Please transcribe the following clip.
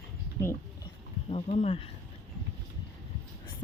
นี่ เราก็มา